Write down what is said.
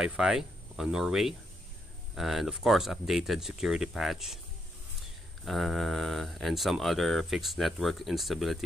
Wi-Fi on Norway, and of course updated security patch, and some other fixed network instability.